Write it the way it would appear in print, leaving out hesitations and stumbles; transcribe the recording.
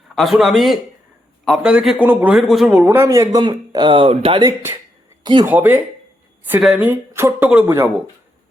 আসুন, আমি আপনাদেরকে কোনো গ্রহের গোচর বলবো না, আমি একদম ডাইরেক্ট কি হবে সেটা আমি ছোট্ট করে বোঝাবো।